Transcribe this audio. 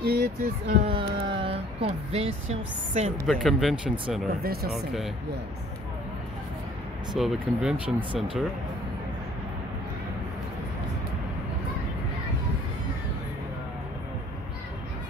It is a convention center. The convention center. Convention center. Yes. So the convention center.